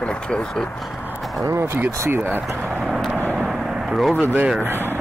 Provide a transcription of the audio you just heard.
Kind of kills it. I don't know if you could see that, but over there.